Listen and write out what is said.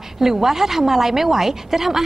หรือว่าถ้าทำอะไรไม่ไหวจะทำอา